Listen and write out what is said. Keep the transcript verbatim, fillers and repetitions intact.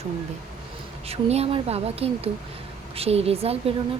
শুনবে। শুনে আমার বাবা কিন্তু সেই রেজাল্ট বেরোনোর।